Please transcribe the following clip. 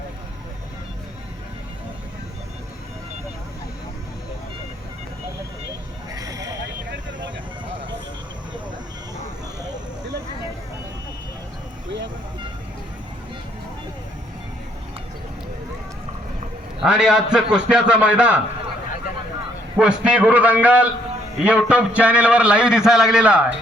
आणि आजचं कुस्त्याचं मैदान कुस्ती गुरु दंगल युट्यूब चॅनेलवर लाईव्ह दिसायला लागलेला आहे.